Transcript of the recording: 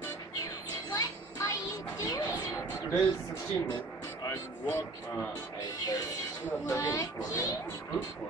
What are you doing? Today is 16, man. I'm working. I 16 or 13. Working? Hmm?